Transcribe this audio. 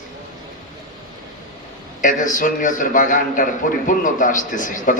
এতে সুন্নিয়তের বাগানটার পরিপূর্ণতা আসতেছে। কথা।